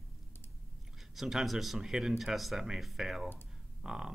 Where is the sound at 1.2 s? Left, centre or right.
Centre.